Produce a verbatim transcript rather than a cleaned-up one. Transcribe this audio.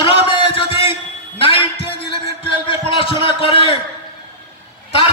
কোনো মেয়ে যদি nine, ten, eleven, টুয়েলভে পড়াশোনা করে, তার।